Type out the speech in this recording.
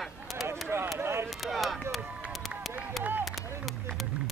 Nice try, nice try.